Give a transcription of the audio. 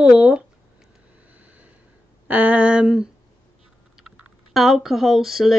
Or alcohol solution.